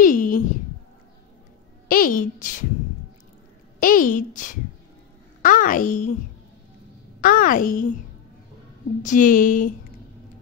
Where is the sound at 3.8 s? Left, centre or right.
Left.